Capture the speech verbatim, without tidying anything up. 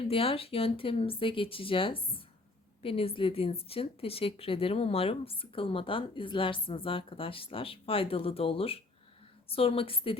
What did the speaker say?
Diğer yöntemimize geçeceğiz. Beni izlediğiniz için teşekkür ederim. Umarım sıkılmadan izlersiniz arkadaşlar. Faydalı da olur. Sormak istediğiniz